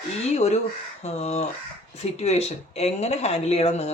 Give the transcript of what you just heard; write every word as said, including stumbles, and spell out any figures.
ഈ ഒരു സിറ്റുവേഷൻ എങ്ങനെ ഹാൻഡിൽ ചെയ്യണം.